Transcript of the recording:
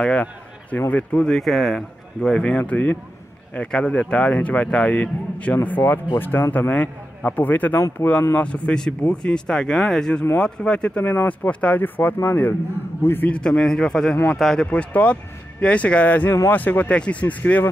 Galera, vocês vão ver tudo aí que é do evento aí. É, cada detalhe a gente vai estar aí tirando foto, postando também. Aproveita e dá um pulo lá no nosso Facebook e Instagram, Ezinhos Moto, que vai ter também lá umas postagens de foto maneiro. Os vídeos também a gente vai fazer as montagens depois top. E é isso, galera. Ezinhos Moto chegou até aqui, se inscreva.